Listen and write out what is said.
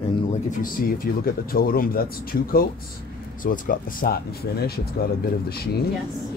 And like if you look at the totem, that's two coats. So it's got the satin finish, it's got a bit of the sheen. Yes.